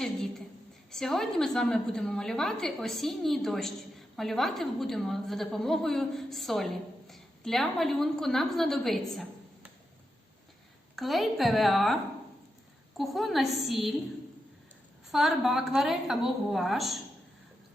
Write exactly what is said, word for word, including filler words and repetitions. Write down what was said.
Діти! Сьогодні ми з вами будемо малювати осінній дощ. Малювати будемо за допомогою солі. Для малюнку нам знадобиться клей П В А, кухонна сіль, фарба акварель або гуаш.